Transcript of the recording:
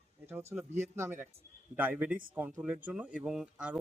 এটা হচ্ছিল ভিয়েতনামের এক ডায়াবেটিক্স কন্ট্রোলের জন্য এবং আরো।